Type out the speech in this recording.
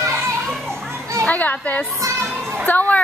I got this. Don't worry.